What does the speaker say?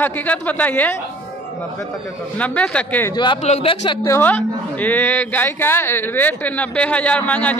हकीकत बताइए। 90 तक के। 90 तक के। जो आप लोग देख सकते हो ये गाय का रेट 90,000 मांगा।